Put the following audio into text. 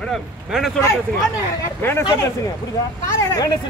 Madam, மேனஸோட பேசுங்க, மேனஸோட பேசுங்க, புரியுதா? மேனஸ்.